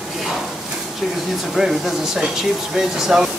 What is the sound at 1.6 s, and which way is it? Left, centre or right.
Speech, centre.